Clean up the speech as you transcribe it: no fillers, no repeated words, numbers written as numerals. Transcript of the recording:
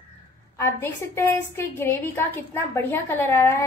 आप देख सकते हैं इसके ग्रेवी का कितना बढ़िया कलर आ रहा है।